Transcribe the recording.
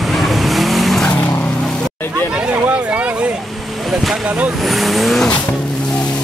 Ahí viene. Viene guau, ahora sí. El escandaloso.